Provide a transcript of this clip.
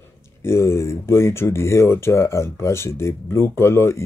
Going through the aorta and passing. The blue color.